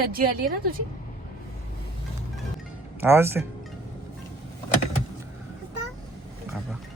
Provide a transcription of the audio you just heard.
आजी आली ना तुझी. आवाज दे. आबा.